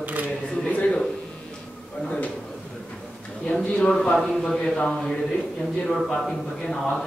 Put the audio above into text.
MG road parking ಬಗ್ಗೆ ತಾವು ಹೇಳಿದ್ರಿ. MG road parking ಬಗ್ಗೆ ನಾವು.